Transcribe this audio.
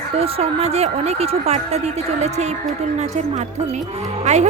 তো সমাজে অনেক কিছু বার্তা দিতে চলেছে এই পুতুল নাচের মাধ্যমে। আই.